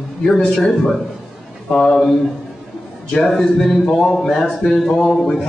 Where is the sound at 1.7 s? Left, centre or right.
Centre.